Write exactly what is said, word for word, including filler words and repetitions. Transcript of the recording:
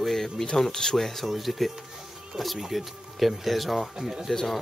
We're being told not to swear, so we zip it. Has to be good. Get me. There's our there's our.